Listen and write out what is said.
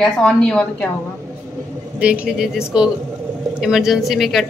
Gas on नहीं होगा तो क्या होगा? देख लीजिए, जिसको इमरजेंसी में क्या।